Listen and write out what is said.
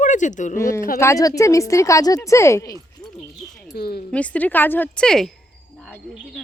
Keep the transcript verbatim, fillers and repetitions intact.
পড়েছে তো, রোদ খাবে। কাজ হচ্ছে, মিস্ত্রি কাজ হচ্ছে, মিস্ত্রির কাজ হচ্ছে।